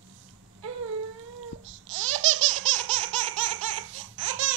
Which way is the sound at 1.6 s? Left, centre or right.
Right.